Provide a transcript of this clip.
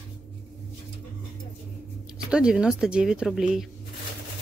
199 рублей.